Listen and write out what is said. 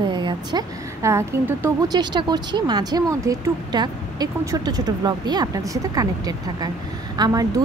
হয়ে গেছে, কিন্তু তবু চেষ্টা করছি মাঝে মধ্যে টুকটাক এরকম ছোট্ট ছোট ব্লগ দিয়ে আপনাদের সাথে কানেক্টেড থাকার। আমার।